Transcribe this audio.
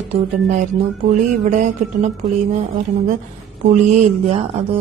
കൊടുത്തുവിട്ടുണ്ടായിരുന്നു. പുളി ഇവിടെ കിട്ടുന്ന പുളി എന്ന് പറയുന്നത് പുളിയേ ഇല്ല. അത്.